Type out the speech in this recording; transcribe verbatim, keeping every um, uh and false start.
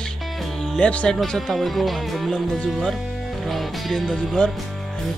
Left साइडमा छ तपाईँको हाम्रो मिलन दाजु घर र वीरेन दाजु घर। हामी।